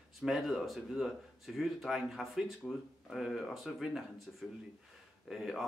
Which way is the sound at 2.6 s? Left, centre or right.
Centre.